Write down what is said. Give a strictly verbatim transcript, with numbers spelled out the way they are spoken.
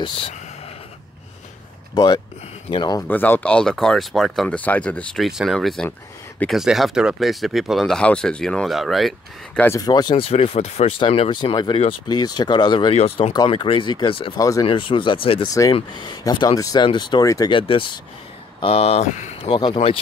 But, you know, without all the cars parked on the sides of the streets and everything, because they have to replace the people in the houses, you know that, right? Guys, if you're watching this video for the first time, never seen my videos, please check out other videos. Don't call me crazy, because if I was in your shoes, I'd say the same. You have to understand the story to get this. Uh, welcome to my channel.